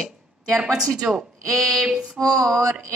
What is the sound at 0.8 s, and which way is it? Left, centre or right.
Speech, centre.